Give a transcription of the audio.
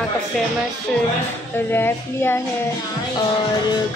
का famous rap लिया है और।